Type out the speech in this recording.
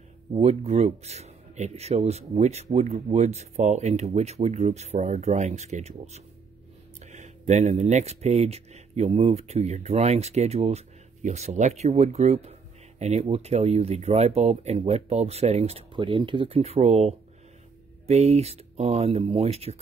Wood groups. It shows which woods fall into which wood groups for our drying schedules. Then in the next page, you'll move to your drying schedules. You'll select your wood group, and it will tell you the dry bulb and wet bulb settings to put into the control based on the moisture.